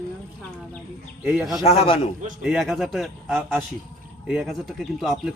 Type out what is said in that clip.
এই 1000 শাহবানু। এই 1000 টাকা আসি, এই 1000 টাকা কিন্তু আপনি।